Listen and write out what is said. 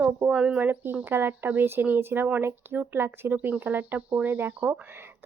তবুও আমি মানে পিঙ্ক কালারটা বেছে নিয়েছিলাম, অনেক কিউট লাগছিল পিঙ্ক কালারটা পরে দেখো।